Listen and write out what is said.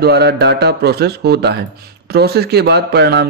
द्वारा data process होता है। प्रोसेस के बाद परिणाम।